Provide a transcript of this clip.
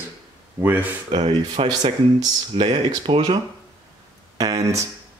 With a 5 seconds layer exposure, and